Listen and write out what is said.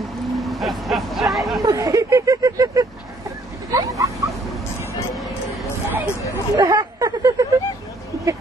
It's driving.